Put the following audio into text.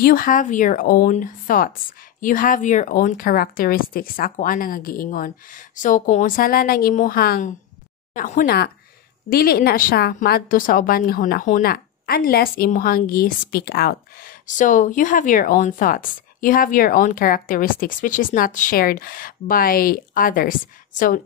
You have your own thoughts. You have your own characteristics. Ako ana nga giingon. So kung unsa lang ang imuhang huna, dili na siya maadto sa uban nga huna-huna unless imuhang gi-speak out. So you have your own thoughts. You have your own characteristics which is not shared by others. So